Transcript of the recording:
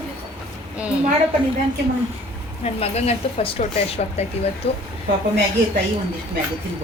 ಮಾಡಪ್ಪ, ನಿಧಾನಕ್ಕೆ ಮಾಡಿ. ನನ್ನ ಮಗಂಗಂತೂ ಫಸ್ಟ್ ಹೊಟ್ಟೆ ಹಶ್ವಾಗ್ತೈತಿ ಇವತ್ತು. ಪಾಪ, ಮ್ಯಾಗಿ ತಾಯಿ, ಒಂದಿಷ್ಟು ಮ್ಯಾಗಿ ತಿನ್ಬಿಡು.